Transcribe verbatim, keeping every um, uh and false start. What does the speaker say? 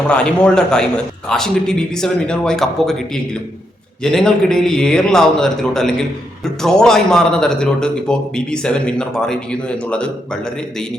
നമ്മുടെ അനിമോളുടെ ടൈം കാശും കിട്ടി, B B seven വിന്നറുമായി കപ്പൊക്കെ കിട്ടിയെങ്കിലും ജനങ്ങൾക്കിടയിൽ ഏറിലാവുന്ന തരത്തിലോട്ട് അല്ലെങ്കിൽ ഒരു ട്രോളായി മാറുന്ന തരത്തിലോട്ട് ഇപ്പോൾ B B seven winner മാറിയിരിക്കുന്നു എന്നുള്ളത് വളരെ ദയനീയ.